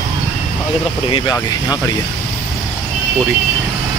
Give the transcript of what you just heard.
आगे तरफ खड़ी है, पे आगे यहाँ खड़ी है पूरी।